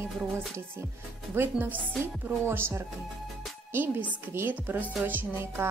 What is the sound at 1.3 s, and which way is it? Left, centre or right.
A woman's voice, right.